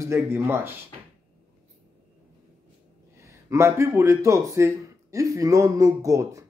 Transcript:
Leg dey march. My people dey talk say if you no know God,